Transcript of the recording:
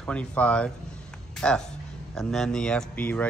25F, and then the FB right.